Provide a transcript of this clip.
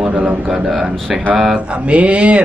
Dalam keadaan sehat. Amin.